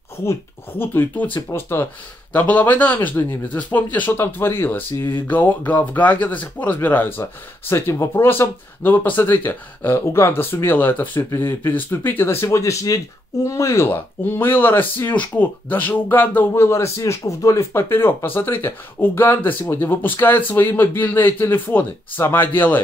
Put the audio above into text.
Хуту и Тутси просто... Там была война между ними. Вы вспомните, что там творилось. И в Гааге до сих пор разбираются с этим вопросом. Но вы посмотрите, Уганда сумела это все переступить. И на сегодняшний день умыла Россиюшку. Даже Уганда умыла Россиюшку вдоль и поперек. Посмотрите, Уганда сегодня выпускает свои мобильные телефоны. Сама делает.